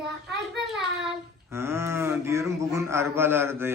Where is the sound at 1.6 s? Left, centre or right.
Centre.